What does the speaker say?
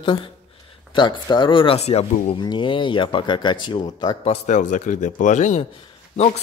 Так, второй раз я был умнее, я пока катил вот так, поставил в закрытое положение. Но, к